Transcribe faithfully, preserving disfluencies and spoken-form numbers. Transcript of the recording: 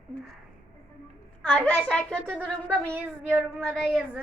Arkadaşlar, kötü durumda mıyız? Yorumlara yazın.